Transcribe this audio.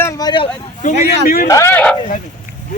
2 million view.